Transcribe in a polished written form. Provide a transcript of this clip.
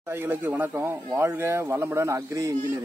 விவசாயிகளுக்கு வணக்கம். வாழ்க வளமுடன் அக்ரி இன்ஜினியரிங்.